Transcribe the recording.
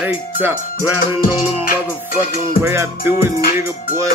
A-Town, grinding on the motherfucking way I do it, nigga, boy.